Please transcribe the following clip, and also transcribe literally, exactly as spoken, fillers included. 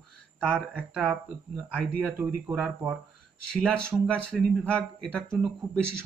তার একটা আইডিয়া তৈরি করার পর শিলার সংজ্ঞা, শ্রেণীবিভাগ, এটার জন্য খুব বেশি।